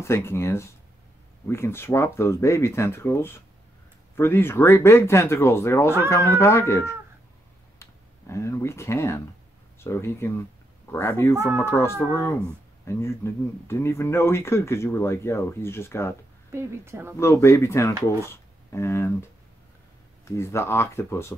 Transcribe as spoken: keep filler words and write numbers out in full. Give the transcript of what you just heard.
Thinking is we can swap those baby tentacles for these great big tentacles that also come in the package. And we can. So he can grab you from across the room. And you didn't, didn't even know he could because you were like, yo, he's just got baby tentacles. Little baby tentacles. And he's the octopus of